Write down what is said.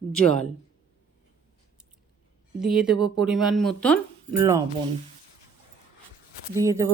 জল। দিয়ে দেবো পরিমাণ মতন লবণ। দিয়ে দেবো।